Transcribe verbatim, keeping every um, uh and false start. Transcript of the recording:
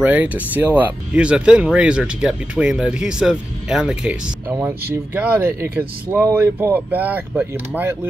Ready to seal up. Use a thin razor to get between the adhesive and the case. And once you've got it, you can slowly pull it back, but you might lose